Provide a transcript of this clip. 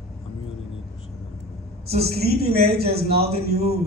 So sleep image is now the new